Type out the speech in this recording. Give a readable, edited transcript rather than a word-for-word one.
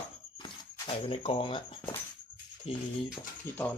ใส่ไปในกองละ ที่ตอน